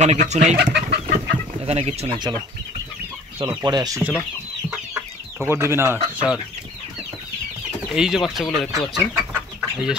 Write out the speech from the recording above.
এখানে কিচ্ছু নেই, এখানে কিচ্ছু নেই। চলো চলো পরে আসছি, চলো। ঠোকর দিবি না স্যার। এই যে বাচ্চাগুলো দেখতে পাচ্ছেন, এই যে।